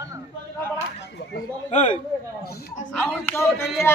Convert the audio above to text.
ଆଉ ତ ବେଲିଆ।